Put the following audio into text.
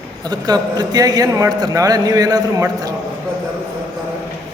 ಅದಕ್ಕೆ ಪ್ರತಿಯಾಗಿ ಏನು ಮಾಡ್ತಾರೆ? ನಾಳೆ ನೀವೇನಾದರೂ ಮಾಡ್ತಾರೆ? ಭ್ರಷ್ಟಾಚಾರ ಸರ್ಕಾರ.